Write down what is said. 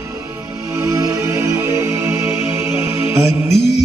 I need.